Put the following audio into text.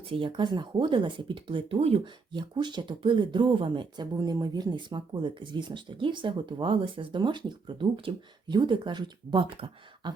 Яка знаходилася під плитою, яку ще топили дровами. Це був неймовірний смаколик. Звісно ж, тоді все готувалося з домашніх продуктів. Люди кажуть: бабка. А